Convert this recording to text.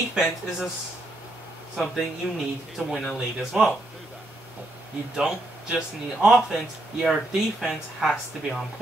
Defense is something you need to win a league as well. You don't just need offense, your defense has to be on point.